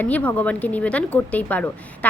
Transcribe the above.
নিয়ে ভগবানকে নিবেদন করতেই পারো।